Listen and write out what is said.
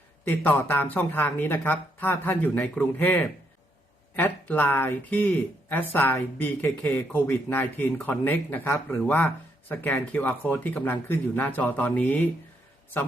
ติดต่อตามช่องทางนี้นะครับ ถ้าท่านอยู่ในกรุงเทพ แอดไลน์ที่ @BKK COVID 19 Connect นะครับ หรือว่าสแกน QR Code ที่กำลังขึ้นอยู่หน้าจอตอนนี้